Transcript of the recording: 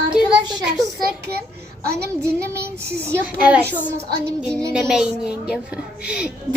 Arkadaşlar, sakın annem dinlemeyin, siz yapın, bir şey olmaz. Annem dinlemeyin. Dinlemeyin yengem.